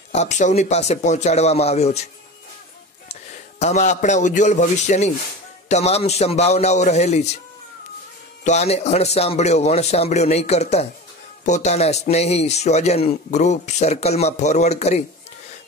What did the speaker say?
આપ સૌની પાસે પહોંચાડવામાં આવ્યો છે. આમાં આપણા ઉજ્જવલ ભવિષ્યની તમામ સંભાવનાઓ રહેલી છે. તો આને અણસાંભળ્યો વણસાંભળ્યો નહીં કરતા પોતાના સ્નેહી સ્વજન ગ્રુપ સર્કલમાં ફોરવર્ડ કરી.